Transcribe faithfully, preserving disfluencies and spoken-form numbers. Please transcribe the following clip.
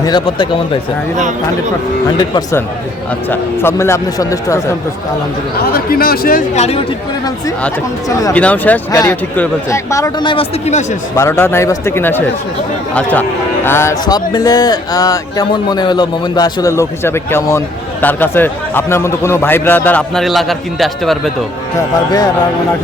নিরাপত্তা কেমন পাইছে? Hundred percent. Hundred percent. আচ্ছা, সব মিলে আপনি সন্তুষ্ট আছেন? সন্তুষ্ট, আলহামদুলিল্লাহ। আমাদের কিনাও শেষ, গাড়িও ঠিক করে ফেলছি। আচ্ছা, এখন চলে যাবে। কিনাও শেষ, গাড়িও ঠিক করে ফেলছেন। এক বারোটা নাই বাজতে কিনা শেষ। বারোটা নাই বাজতে কিনা শেষ। আচ্ছা, আহ, সব মিলে আহ, কেমন মনে হলো মোমিন ভাই আসলে লোক হিসাবে কেমন? তার কাছে আপনার মতো কোনো ভাই ব্রাদার আপনার এলাকার কিনতে আসতে পারবে তো? হ্যাঁ, পারবে। এবং ওনার।